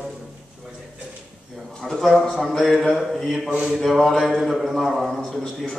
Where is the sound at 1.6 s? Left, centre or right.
Centre.